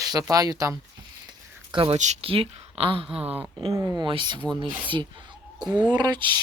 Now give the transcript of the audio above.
Сапаю там кабачки. Ага, ось вони, ці курочки.